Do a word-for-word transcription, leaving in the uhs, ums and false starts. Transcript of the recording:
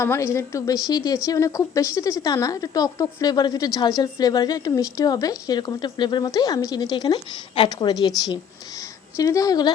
আমার, এই জন্য একটু বেশিই দিয়েছি, মানে খুব বেশি দিতেছি তা না, একটু টক টক ফ্লেভার, একটু ঝাল ঝাল ফ্লেভার, একটু মিষ্টি হবে সেরকম একটা ফ্লেভারের মতোই আমি চিনিটা এখানে অ্যাড করে দিয়েছি। চিনি দেওয়া হয়ে গেলে।